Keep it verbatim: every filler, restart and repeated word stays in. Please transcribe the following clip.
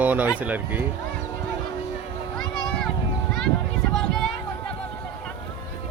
রওনা হয়েছিল আর কি।